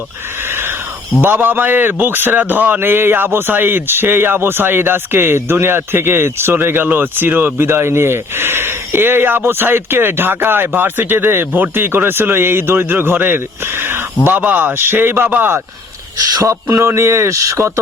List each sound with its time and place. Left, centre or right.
0.4 s a sound: right
1.2 s a man's voice: right
16.4 s a man's voice: right